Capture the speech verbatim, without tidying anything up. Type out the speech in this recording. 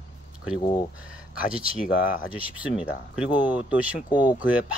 그리고 가지치기가 아주 쉽습니다. 그리고 또 심고 그에